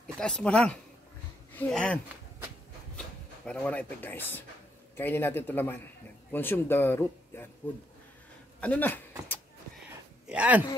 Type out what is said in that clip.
Itaas mo lang. Yan. Para walang effect, guys. Kainin natin ito laman. Yan. Consume the root. Yan, food. Ano na? Yan.